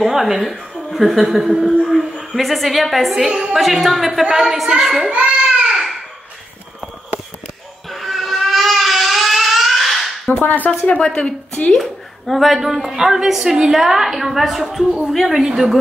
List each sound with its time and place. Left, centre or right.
0.1 s a woman's voice: centre
5.2 s a sound: centre
7.9 s vehicle: centre
10.3 s speech: left
11.1 s a woman's voice: left
11.7 s a woman's voice: centre